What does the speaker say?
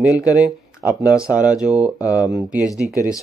Mail करें अपना सारा जो पीएचडी के।